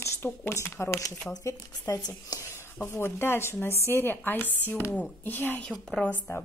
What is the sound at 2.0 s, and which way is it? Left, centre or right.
Speech, left.